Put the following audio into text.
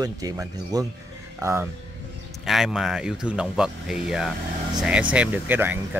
Anh chị mạnh thường quân, ai mà yêu thương động vật thì sẽ xem được cái đoạn.